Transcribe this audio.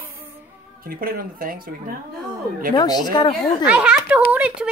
Can you put it on the thing so we can... No. No, You have to hold it? she's got to hold it. I have to hold it to